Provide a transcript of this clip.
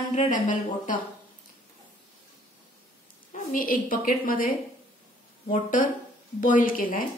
100 ml water. मी एक बकेटमध्ये water boil केलाय.